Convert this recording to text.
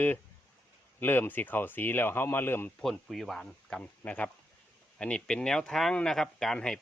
เริ่มสิเข้าสีแล้วเฮามาเริ่มพ่นปุ๋ยหวานกันนะครับ อันนี้เป็นแนวทางนะครับ การให้